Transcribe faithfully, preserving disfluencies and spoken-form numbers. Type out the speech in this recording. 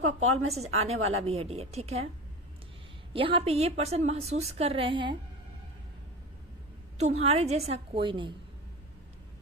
का call message आने वाला भी है डियर, ठीक है। यहाँ पे ये पर्सन महसूस कर रहे हैं तुम्हारे जैसा कोई नहीं।